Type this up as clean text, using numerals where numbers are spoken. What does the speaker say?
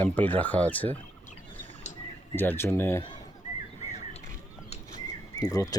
Sample রাখা আছে, যার জন্যে গ্রোথটা।